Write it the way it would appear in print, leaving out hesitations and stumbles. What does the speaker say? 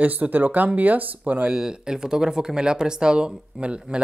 Esto te lo cambias. Bueno, el fotógrafo que me la ha prestado, me la